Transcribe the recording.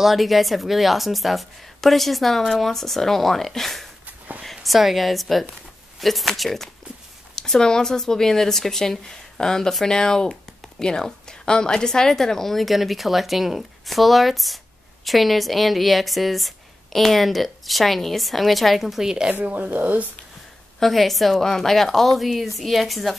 A lot of you guys have really awesome stuff, but it's just not on my wants list, so I don't want it. Sorry guys, but it's the truth. So my wants list will be in the description, but for now, you know. I decided that I'm only going to be collecting full arts, trainers, and EXs, and shinies. I'm going to try to complete every one of those. Okay, so I got all these EXs up.